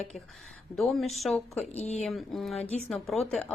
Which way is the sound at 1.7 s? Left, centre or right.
Left.